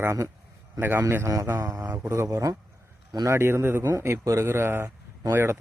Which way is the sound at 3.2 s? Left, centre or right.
Right.